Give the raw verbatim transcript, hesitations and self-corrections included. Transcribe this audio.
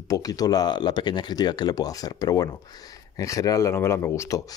Poquito la, la pequeña crítica que le puedo hacer, pero bueno, en general la novela me gustó.